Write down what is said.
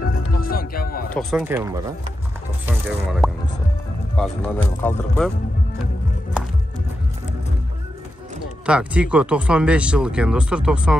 90 кеми бар. 90 кеми бар, а? 90 кеми бар экен, достор. Азыр номерин калтырып коем. Так, Тико 95 жыл экен, достор, 90.